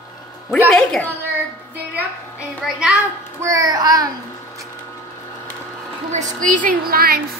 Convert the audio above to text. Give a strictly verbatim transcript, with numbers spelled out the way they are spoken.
What are you making? Another video, and right now we're um we're squeezing limes.